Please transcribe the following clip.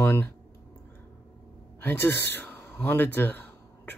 I just wanted to.